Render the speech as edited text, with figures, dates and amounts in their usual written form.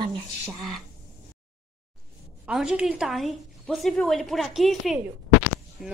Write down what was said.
Vai me achar. Aonde é que ele tá, hein? Você viu ele por aqui, filho?